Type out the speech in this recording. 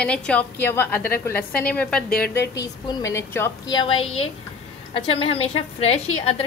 मैंने चॉप किया हुआ अदरक और लहसुन है मेरे पास 1.5-1.5 टीस्पून मैंने चॉप किया हुआ है ये। अच्छा, मैं हमेशा फ्रेश ही अदरक।